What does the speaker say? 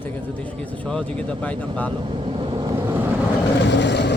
থেকে যদি কিছু সহযোগিতা পাইতাম ভালো।